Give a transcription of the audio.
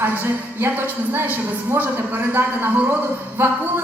Адже я точно знаю, що ви зможете передати нагороду Вакуленку.